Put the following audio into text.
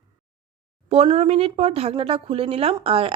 15 minute পর ঢাকনাটা খুলে নিলাম আর